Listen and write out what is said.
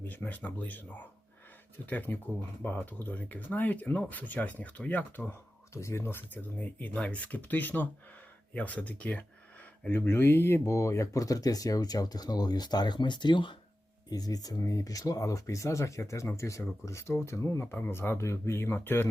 Більш-менш наближеного. Цю техніку багато художників знають, але сучасні хто як, то хтось відноситься до неї і навіть скептично. Я все-таки люблю її, бо як портретист я вивчав технологію старих майстрів, і звідси мені пішло, але в пейзажах я теж навчився використовувати. Ну, напевно, згадую Вільяма.